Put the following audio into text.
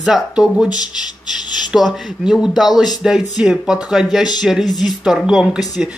За того, что не удалось найти подходящий резистор громкости.